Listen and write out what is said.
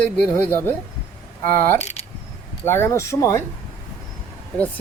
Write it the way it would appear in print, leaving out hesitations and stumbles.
বের হয়ে যাবে। আর লাগানোর সময় এটা।